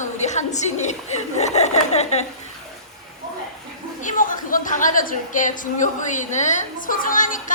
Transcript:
우리 한진이. 이모가 그건 다 가려줄게. 중요 부위는 소중하니까.